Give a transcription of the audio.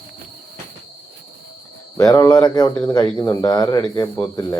വേറെ ഉള്ളവരൊക്കെ അവിടെ ഇരുന്ന് കഴിക്കുന്നുണ്ട്, ആരുടെ അടുക്കേ പോകത്തില്ല.